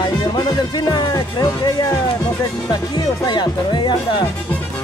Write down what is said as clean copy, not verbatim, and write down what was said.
Y mi hermana Delfina, creo que ella, no sé si está aquí o está allá, pero ella anda.